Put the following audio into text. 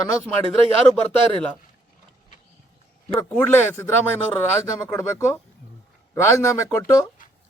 Announce ಮಾಡಿದ್ರೆ ಯಾರು ಬರ್ತಾ ಇರಲಿಲ್ಲ. ಕೂಡಲೇ ಸಿದ್ದರಾಮಯ್ಯನವರು ರಾಜೀನಾಮೆ ಕೊಡಬೇಕು. ರಾಜೀನಾಮೆ ಕೊಟ್ಟು.